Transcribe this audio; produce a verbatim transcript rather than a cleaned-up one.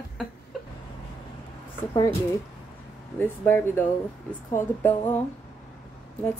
So apparently, this Barbie doll is called Bella. That's